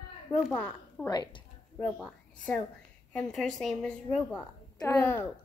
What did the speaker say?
Robot. Right. Robot. So, his first name is Robot. Ro.